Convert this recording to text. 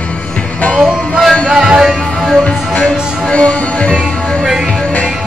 All my life was just one big great big.